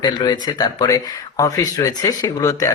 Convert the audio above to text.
Hotel রয়েছে, তারপরে office রয়েছে, সেগুলোতে।